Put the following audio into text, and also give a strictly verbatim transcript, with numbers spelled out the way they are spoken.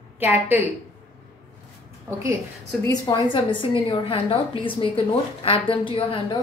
Cattle. Okay, so these points are missing in your handout. Please make a note, add them to your handout.